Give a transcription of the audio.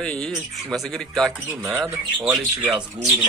Aí, começa a gritar aqui do nada. Olha, pra você ver as Golden.